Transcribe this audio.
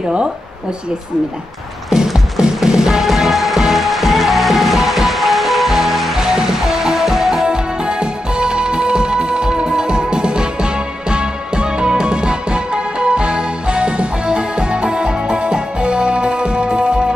로 모시겠습니다.